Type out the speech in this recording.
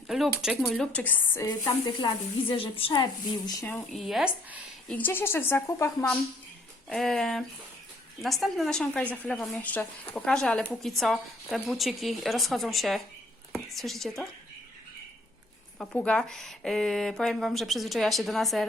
Lubczyk, mój lubczyk z tamtych lat widzę, że przebił się i jest. I gdzieś jeszcze w zakupach mam następne nasionka i za chwilę Wam jeszcze pokażę, ale póki co te buciki rozchodzą się. Słyszycie to? Papuga. Powiem Wam, że przyzwyczaiła się do nas.